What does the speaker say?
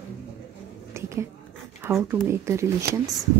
ठीक है, how to make the relations.